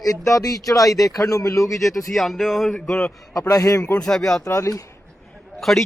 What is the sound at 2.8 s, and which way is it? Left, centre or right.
Speech, centre.